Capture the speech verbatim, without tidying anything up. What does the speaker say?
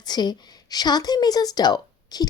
সাথে মেজাজটাও।